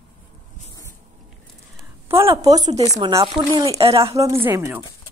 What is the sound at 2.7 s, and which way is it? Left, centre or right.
A woman's voice, right.